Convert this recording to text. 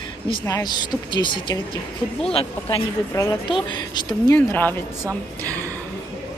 Не знаю, штук 10 этих футболок, пока не выбрала то, что мне нравится.